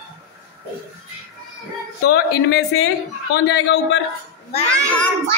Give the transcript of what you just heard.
तो इनमें से कौन जाएगा ऊपर?